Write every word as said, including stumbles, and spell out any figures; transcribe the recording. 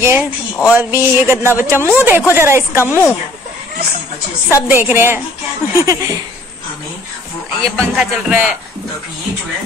ये और भी ये गंदा बच्चा, मुंह देखो जरा इसका मुंह, सब देख रहे हैं। ये पंखा चल रहा है।